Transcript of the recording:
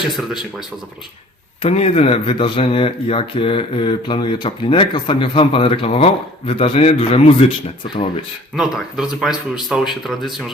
Serdecznie Państwa zapraszam. To nie jedyne wydarzenie, jakie planuje Czaplinek. Ostatnio sam pan reklamował wydarzenie duże muzyczne. Co to ma być? No tak, drodzy Państwo, już stało się tradycją,